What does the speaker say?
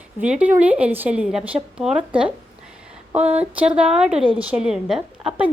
വീട്ടിനുള്ളിൽ എലിശല്യമില്ല, പക്ഷെ പുറത്ത് ചെറുതായിട്ടൊരു എലിശല്യമുണ്ട്. അപ്പം.